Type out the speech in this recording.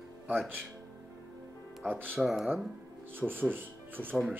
Aç. Atşan, susuz, susamış.